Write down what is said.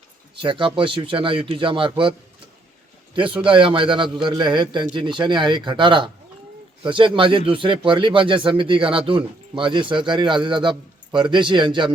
शेकाप शिवसेना युतीच्या मार्फत ते सुद्धा या मैदानात उतरले आहेत. त्यांची निशाणी आहे खटारा. तसेच माझे दुसरे परली पंचायत समिती गणातून माझे सहकारी राजेदादा परदेशी यांच्या.